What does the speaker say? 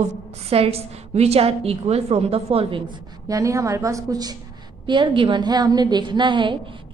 Sets which are equal from the followings, यानी हमारे पास कुछ पेयर गिवन है, हमने देखना है।